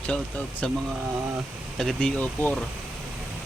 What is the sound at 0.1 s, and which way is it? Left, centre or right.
Speech, centre.